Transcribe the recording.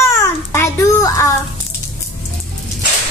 بعدوقة.